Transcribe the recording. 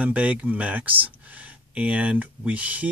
Bag mix, and we